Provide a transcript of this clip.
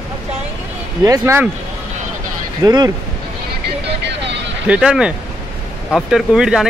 Yes ma'am, ज़रूर। Theatre में after Covid जाने।